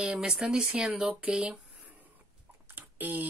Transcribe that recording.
Me están diciendo que